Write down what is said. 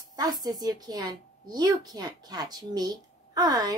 Fast as you can. You can't catch me. I'm